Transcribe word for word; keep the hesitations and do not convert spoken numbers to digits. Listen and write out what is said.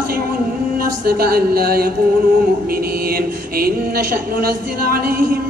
نفسك ألا يكونوا مؤمنين إن نشأ ننزل عليهم.